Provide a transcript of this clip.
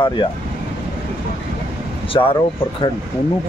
या चारों प्रखंड कोनो।